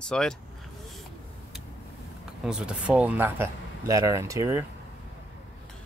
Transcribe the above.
Inside comes with the full Nappa leather interior.